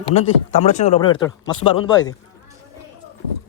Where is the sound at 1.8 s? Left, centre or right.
Centre.